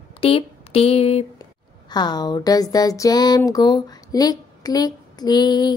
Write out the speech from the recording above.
tip, tip. How does the jam go? Lick, lick, lick.